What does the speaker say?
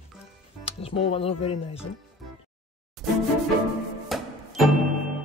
The small ones are very nice, eh?